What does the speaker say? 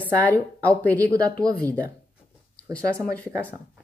Ao perigo da tua vida. Foi só essa modificação.